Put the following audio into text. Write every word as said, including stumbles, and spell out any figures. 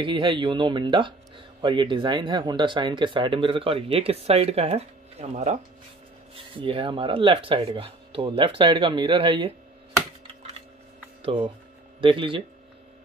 ही है यूनो मिंडा और ये डिज़ाइन है होंडा शाइन के साइड मिरर का। और ये किस साइड का है हमारा, ये है हमारा लेफ़्ट साइड का। तो लेफ़्ट साइड का मिरर है ये, तो देख लीजिए।